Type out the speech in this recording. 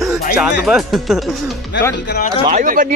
चांद पर। भाई वो।